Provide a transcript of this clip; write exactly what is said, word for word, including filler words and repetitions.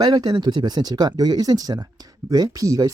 빨갈 때는 도대체 몇 센티미터일까? 여기가 일 센티미터잖아. 왜? 피이가 일.